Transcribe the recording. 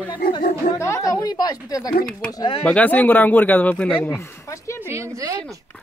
Da, dar unii bani puteți dacă vine cu voi. Băgați lingura în gură ca să vă prind acum. Faci camping, 50.